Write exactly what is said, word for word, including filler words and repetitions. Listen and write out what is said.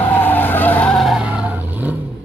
(no speech)